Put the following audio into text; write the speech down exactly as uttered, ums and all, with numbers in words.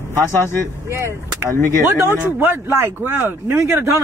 Hot sauce it? Yes. Right, let me get. What don't you, what, like, girl, let me get a donut.